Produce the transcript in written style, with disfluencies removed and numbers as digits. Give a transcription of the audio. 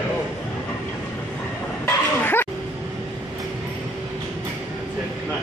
That's it. Come on.